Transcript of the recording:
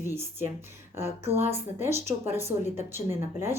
200. Класно те, що парасолі тапчани на пляжі.